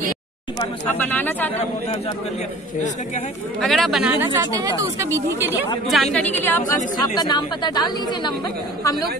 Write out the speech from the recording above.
आप बनाना चाहते हैं, अगर आप बनाना चाहते हैं तो उसका विधि के लिए, जानकारी के लिए आप आपका नाम पता डाल दीजिए, नंबर हम लोग।